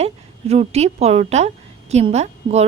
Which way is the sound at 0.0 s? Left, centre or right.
Right.